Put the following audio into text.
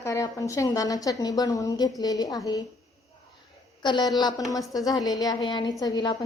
प्रकारे आपण शेंगदाणा चटणी बनवून घेतलेली आहे. कलरला पण मस्त झालेली आहे आणि चवीला पण.